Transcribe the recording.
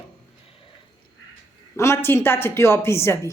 আমার চিন্তা আছে তুই অফিস যাবি।